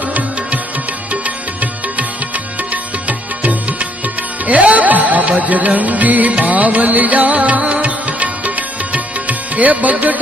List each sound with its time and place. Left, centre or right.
0.0 s music: right